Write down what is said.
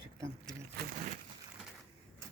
Там біля того.